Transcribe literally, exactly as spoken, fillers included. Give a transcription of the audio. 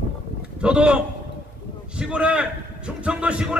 저도 시골에, 충청도 시골에.